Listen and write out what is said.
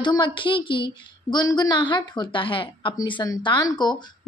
मधुमक्खी की गुनगुनाहट होता है। अपनी संतान को।